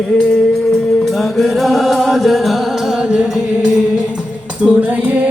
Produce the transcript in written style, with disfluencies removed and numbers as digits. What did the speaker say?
നാഗരാജരാജനേ തുണയേ.